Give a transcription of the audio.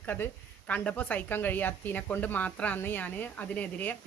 അത് കണ്ടപ്പോൾ സഹിക്കാൻ കഴിയാത്തതിനെ കൊണ്ട് മാത്രമാണ് ഞാൻ അതിനെതിരെ.